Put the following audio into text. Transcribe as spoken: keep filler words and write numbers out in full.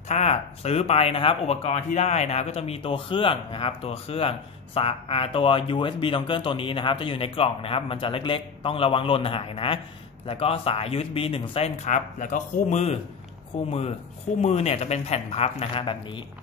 ถ้าซื้อไปนะครับ อุปกรณ์ที่ได้นะครับ ก็จะมีตัวเครื่องนะครับ ตัวเครื่องสาตัว USB dongle ตัวนี้นะครับ จะอยู่ในกล่องนะครับ มันจะเล็กๆ ต้องระวังหล่นหายนะ แล้วก็สาย USB หนึ่ง เส้นครับ แล้วก็คู่มือ คู่มือ คู่มือเนี่ยจะเป็นแผ่นพับนะฮะแบบนี้